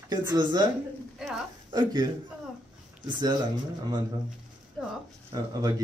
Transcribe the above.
Kannst du was sagen? Ja. Okay. Ist sehr lang, ne? Am Anfang. Ja. Ja, aber geht.